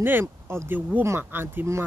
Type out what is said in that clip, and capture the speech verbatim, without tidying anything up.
Name of the woman and the man.